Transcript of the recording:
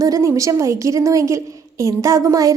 ഒരു നിമിഷം വൈകിയിരുന്നുവെങ്കിൽ എന്താകുമായിരുന്നു?